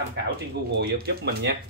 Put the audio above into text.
Tham khảo trên Google giúp mình nha.